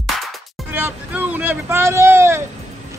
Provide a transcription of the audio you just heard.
Good afternoon, everybody.